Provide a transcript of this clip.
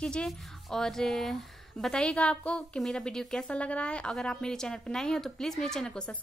कीजिए और बताइएगा आपको कि मेरा वीडियो कैसा लग रहा है। अगर आप मेरे चैनल पर नए हैं तो प्लीज़ मेरे चैनल को सब्सक्राइब।